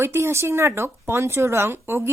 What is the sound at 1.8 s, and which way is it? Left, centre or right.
Speech, right.